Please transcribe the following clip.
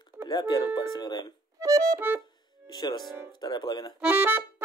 Ля первым пальцем играем. Еще раз, вторая половина.